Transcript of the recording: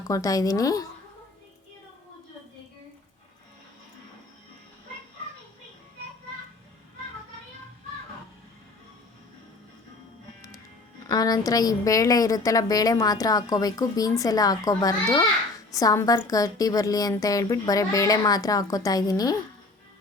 ಹಾಕ್ಕೊತಾ ಇದ್ದೀನಿ. ಆನಂತರ ಈ ಬೇಳೆ ಇರುತ್ತಲ್ಲ, ಬೇಳೆ ಮಾತ್ರ ಹಾಕ್ಕೋಬೇಕು, ಬೀನ್ಸ್ ಎಲ್ಲ ಹಾಕ್ಕೋಬಾರ್ದು. ಸಾಂಬಾರು ಗಟ್ಟಿ ಬರಲಿ ಅಂತ ಹೇಳ್ಬಿಟ್ಟು ಬರೀ ಬೇಳೆ ಮಾತ್ರ ಹಾಕ್ಕೋತಾ ಇದ್ದೀನಿ.